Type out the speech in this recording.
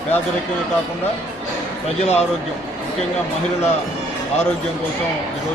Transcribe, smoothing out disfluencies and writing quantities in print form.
పేదరికమే కాకుండా ప్రజల ఆరోగ్యం, ముఖ్యంగా మహిళల ఆరోగ్యం కోసం ఈరోజు.